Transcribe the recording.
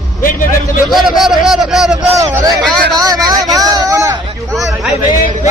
रुको रुको रुको रुको रुको, अरे भाई भाई भाई भाई।